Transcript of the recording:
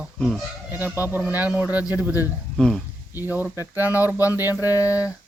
ಯಾಕಂದ್ರೆ ಪಾಪ ಅವ್ರ ಮನ್ಯಾಗ ನೋಡ್ರೆ ಜಿಡ್ ಬಿದ್ದೈತಿ. ಈಗ ಅವ್ರು ಪೆಕ್ಟಾನ್ ಅವ್ರು ಬಂದು ಏನ್ರೆ.